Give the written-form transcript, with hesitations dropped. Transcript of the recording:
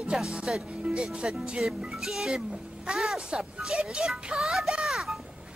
Just said it's a Jim something. Gymkhana!